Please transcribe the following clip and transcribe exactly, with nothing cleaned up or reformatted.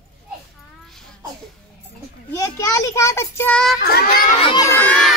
ये क्या लिखा है बच्चों?